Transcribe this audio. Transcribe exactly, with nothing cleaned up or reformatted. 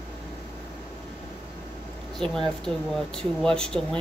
So I'm gonna have to, uh, to watch the